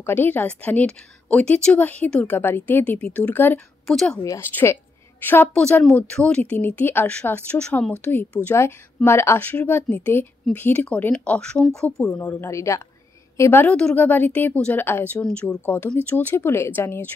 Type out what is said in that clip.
সহকারে রাজধানীর ঐতিহ্যবাহী দুর্গাবাড়িতে দেবী দুর্গার পূজা হয়ে আসছে। সব পূজার মধ্যেও রীতিনীতি আর শাস্ত্রসম্মত এই পূজায় মার আশীর্বাদ নিতে ভিড় করেন অসংখ্য পুরো নরনারীরা। এবারও দুর্গাবাড়িতে পূজার আয়োজন জোর কদমে চলছে বলে জানিয়েছে।